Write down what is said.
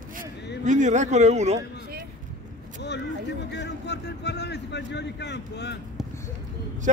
Quindi il record è 1? Sì. Oh, l'ultimo che non porta il pallone si fa il giro di campo, eh.